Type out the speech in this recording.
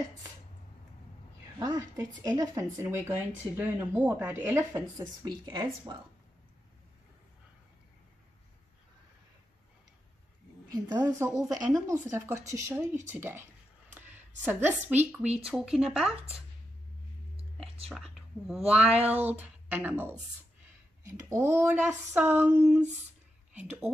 You're right, that's elephants, and we're going to learn more about elephants this week as well. And those are all the animals that I've got to show you today. So this week we're talking about, that's right, wild animals. And all our songs and all